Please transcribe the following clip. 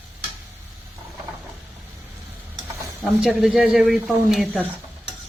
आमच्याकडे ज्या ज्यावेळी पाहुणे येतात.